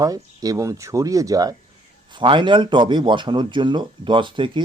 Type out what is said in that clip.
হয় এবং ছড়িয়ে যায়। ফাইনাল টবে বসানোর জন্য 10 থেকে